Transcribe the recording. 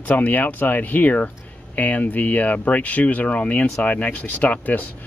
It's on the outside here and the brake shoes that are on the inside, and actually stop this